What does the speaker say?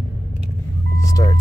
Start.